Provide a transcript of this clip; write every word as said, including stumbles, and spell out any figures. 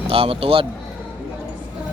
Ah, matuwad.